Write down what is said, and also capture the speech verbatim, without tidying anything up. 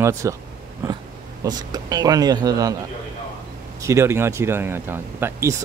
二次，我是钢管列车长的七六零二七六零二，一百一十。